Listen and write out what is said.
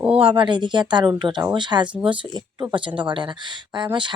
ও আবার এদিকে তার উল্টোটা, ও সাজগোজ একটু পছন্দ করে না, আমার।